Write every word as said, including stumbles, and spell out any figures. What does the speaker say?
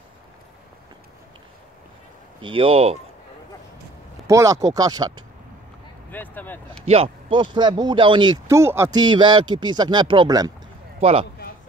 Jó. Polako kašat. dvesta metra. Ja, posle buda oni tu, a ti veliki pisak, ne problem. Hvala.